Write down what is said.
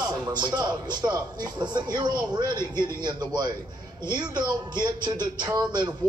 Stop, stop. You're already getting in the way. You don't get to determine.